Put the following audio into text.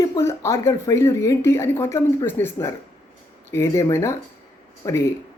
Multiple organ failure ఏంటి అని కొంతమంది ప్రశ్నిస్తున్నారు. ఏదేమైనా మరి.